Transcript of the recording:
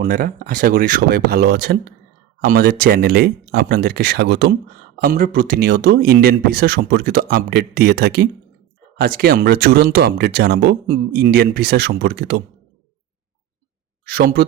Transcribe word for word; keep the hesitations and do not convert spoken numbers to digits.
বোনেরা, আশা করি সবাই ভালো আছেন। আমাদের চ্যানেলে আপনাদেরকে স্বাগতম। আমরা প্রতিনিয়ত ইন্ডিয়ান ভিসা সম্পর্কিত আপডেট দিয়ে থাকি। আজকে আমরা চূড়ান্ত আপডেট জানাবো ইন্ডিয়ান ভিসা সম্পর্কিত। সম্প্রতি।